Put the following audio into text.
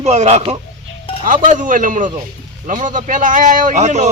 બાદ રાખો. આ બાજુ હોય લમણો તો. લમણો તો પેલા આયા આવ્યો. હા તો.